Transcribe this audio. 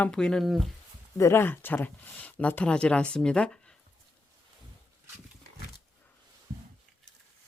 보이는 데라 잘 나타나질 않습니다.